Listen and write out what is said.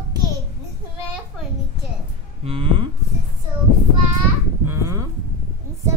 Okay, this is my furniture. This is sofa. And some